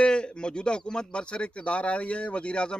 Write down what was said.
मौजूदा हुकूमत बरसर इक़्तिदार आ रही है, वज़ीर आज़म।